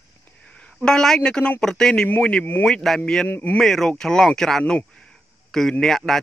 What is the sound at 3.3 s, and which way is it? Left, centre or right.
Speech, left.